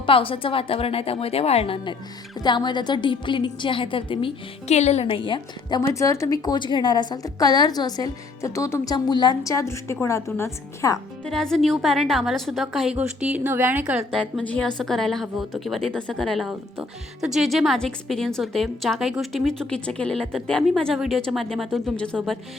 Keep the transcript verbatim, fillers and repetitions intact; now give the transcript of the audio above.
पावसाचं वातावरण आहे, त्यामुळे ते वाळणार नाहीत. तर त्यामुळे त्याचं डीप क्लिनिंग जे आहे तर ते मी केलेलं नाही आहे. त्यामुळे जर तुम्ही कोच घेणार असाल तर कलर जो असेल तर तो तुमच्या मुलांच्या दृष्टिकोनातूनच घ्या. तर as a new parent आम्हालासुद्धा काही गोष्टी नव्याने कळत आहेत, म्हणजे हे असं करायला हवं होतं किंवा ते तसं करायला हवं होतं. तर जे जे माझे एक्सपिरियन्स होते, ज्या काही गोष्टी मी चुकीच्या केलेल्या, तर त्या मी माझ्या व्हिडिओच्या माध्यमातून तुमच्यासोबत.